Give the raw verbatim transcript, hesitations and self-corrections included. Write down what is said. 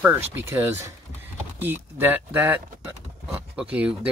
First, because that, that, okay, there.